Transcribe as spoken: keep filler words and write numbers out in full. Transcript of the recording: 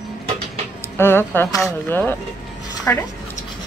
Oh, okay, how is it? Pardon?